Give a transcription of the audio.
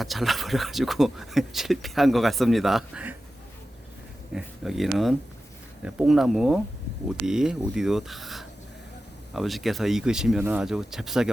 잘라버려 가지고 실패한 것 같습니다. 예, 여기는 뽕나무 오디도 다 아버지께서 익으시면 아주 잽싸게.